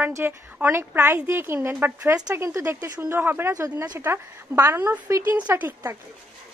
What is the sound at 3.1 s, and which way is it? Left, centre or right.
Speech, right.